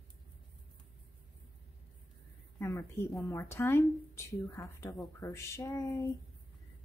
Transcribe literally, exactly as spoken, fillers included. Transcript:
And repeat one more time, two half double crochet,